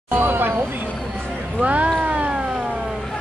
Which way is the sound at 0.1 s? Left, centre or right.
Right.